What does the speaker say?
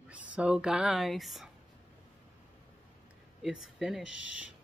So guys, it's finished.